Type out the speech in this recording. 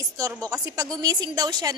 Istorbo. Kasi pag gumising daw siya.